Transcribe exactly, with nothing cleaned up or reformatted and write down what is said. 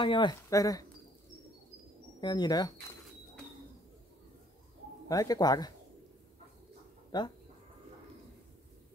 Anh em ơi, đây đây. Anh em nhìn thấy không? Đấy, kết quả kìa. Đó.